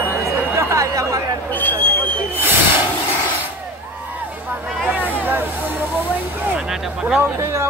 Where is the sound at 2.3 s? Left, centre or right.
Right.